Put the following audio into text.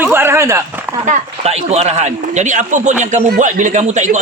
Ikut arahan tak? Tak. Tak ikut arahan. Jadi apa pun yang kamu buat bila kamu tak ikut